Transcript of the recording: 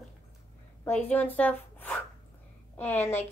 But he's doing stuff, and they